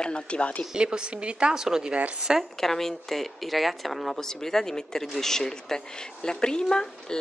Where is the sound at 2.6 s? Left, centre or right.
Centre.